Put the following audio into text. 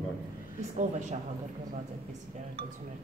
Իսկ ո՞վ է շահագրգռված այդպիսի տեղեկություններ։